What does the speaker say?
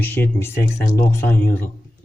70, 80, 90 yıl.